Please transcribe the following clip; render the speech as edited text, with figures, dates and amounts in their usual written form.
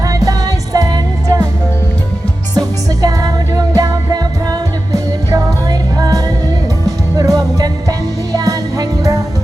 ายใต้แสงจันทร์ สุขสกาวดวงดาวแพรวพราวด้วยปืนร้อยพัน ร่วมกันเป็นพยานแห่งรัก